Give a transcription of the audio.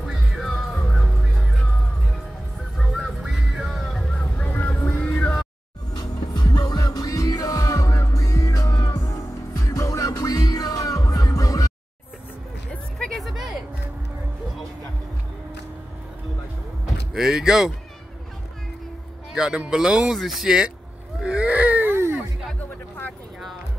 It's quick as a bitch. There you go. Got them balloons and shit. We gotta go with the parking, y'all.